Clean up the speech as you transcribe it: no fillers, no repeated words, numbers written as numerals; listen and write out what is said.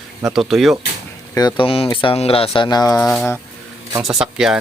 Natutuyo. Pero itong isang grasa na pang sasakyan.